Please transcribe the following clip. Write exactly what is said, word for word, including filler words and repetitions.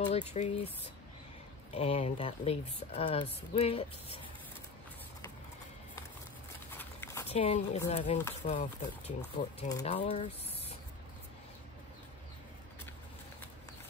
Toiletries. And that leaves us with ten, eleven, twelve, thirteen, fourteen dollars.